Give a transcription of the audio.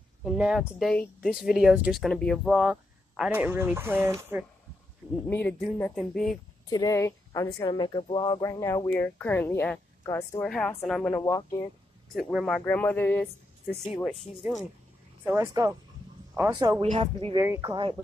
And now today, this video is just going to be a vlog. I didn't really plan for me to do nothing big today. I'm just going to make a vlog right now. We are currently at God's Storehouse, and I'm going to walk in to where my grandmother is to see what she's doing. So let's go. Also, we have to be very quiet.